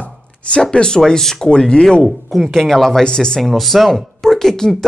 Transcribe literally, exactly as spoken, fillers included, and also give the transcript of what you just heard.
Se a pessoa escolheu com quem ela vai ser sem noção, por que que então